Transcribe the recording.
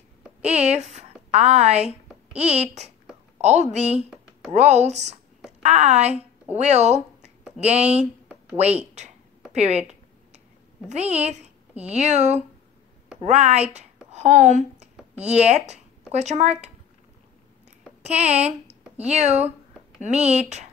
If I eat all the rolls, I will gain weight, period. Did you write home yet? Question mark. Can you meet